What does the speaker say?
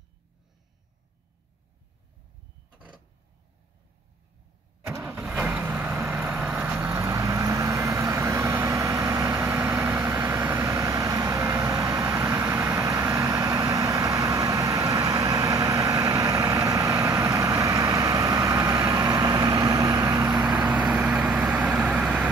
(no speech)